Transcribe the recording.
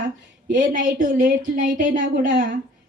ఏ night late night అయినా కూడా.